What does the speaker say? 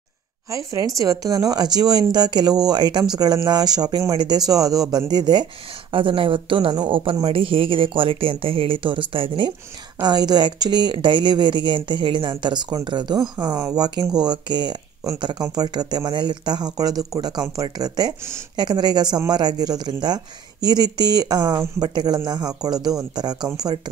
Hi friends, ಇವತ್ತು ನಾನು ಅಜಿಯೋಯಿಂದ ಕೆಲವು ಐಟಮ್ಸ್ಗಳನ್ನು ಶಾಪಿಂಗ್ ಮಾಡಿದ್ದೆ. ಸೊ ಅದು ಬಂದಿದೆ. ಅದನ್ನು ಇವತ್ತು ನಾನು ಓಪನ್ ಮಾಡಿ ಹೇಗಿದೆ ಕ್ವಾಲಿಟಿ ಅಂತ ಹೇಳಿ ತೋರಿಸ್ತಾ ಇದ್ದೀನಿ. ಇದು ಆ್ಯಕ್ಚುಲಿ ಡೈಲಿ ವೇರಿಗೆ ಅಂತ ಹೇಳಿ ನಾನು ತರಿಸ್ಕೊಂಡಿರೋದು. ವಾಕಿಂಗ್ ಹೋಗೋಕ್ಕೆ ಒಂಥರ ಕಂಫರ್ಟ್ ಇರುತ್ತೆ, ಮನೇಲಿರ್ತಾ ಹಾಕೊಳ್ಳೋದಕ್ಕೆ ಕೂಡ ಕಂಫರ್ಟ್ ಇರುತ್ತೆ. ಯಾಕಂದರೆ ಈಗ ಸಮ್ಮರ್ ಆಗಿರೋದ್ರಿಂದ ಈ ರೀತಿ ಬಟ್ಟೆಗಳನ್ನು ಹಾಕೊಳ್ಳೋದು ಒಂಥರ ಕಂಫರ್ಟ್.